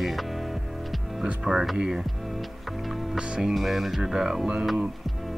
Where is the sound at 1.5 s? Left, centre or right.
Centre.